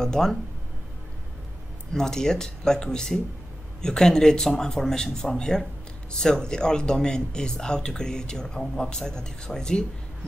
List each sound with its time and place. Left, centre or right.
0.0 s speech: centre
2.0 s speech: centre